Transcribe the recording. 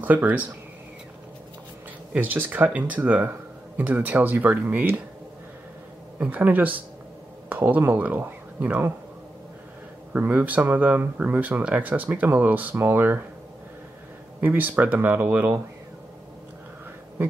Clippers is just cut into the tails you've already made and kind of just pull them a little, you know, remove some of them, remove some of the excess, make them a little smaller, maybe spread them out a little. Make